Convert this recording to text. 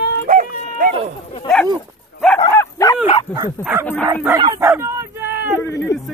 We don't even need to.